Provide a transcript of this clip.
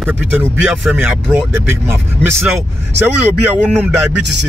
Peter no obi afrɛ me Aborɔ the Big Mouth. Mesrɛ wo, sɛ woyɛ obi a wonom diabetes.